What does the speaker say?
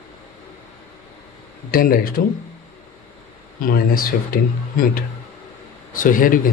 10 raised to minus 15 meter. So here you can